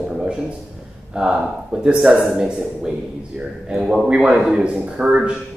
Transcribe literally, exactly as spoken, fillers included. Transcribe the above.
Promotions. Um, what this does is it makes it way easier. And what we want to do is encourage